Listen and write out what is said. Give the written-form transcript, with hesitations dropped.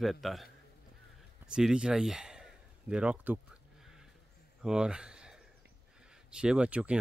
बेहतर सीधी चढ़ाई है दे रॉक तुप और 6 बज चुके हैं।